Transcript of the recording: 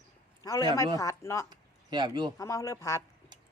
เฮาเลยเอามาผัดเนาะ แซ่บอยู่ เฮามาเลยผัด